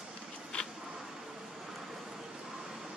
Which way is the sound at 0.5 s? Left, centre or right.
Left.